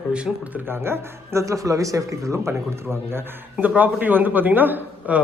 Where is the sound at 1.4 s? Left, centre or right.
Right.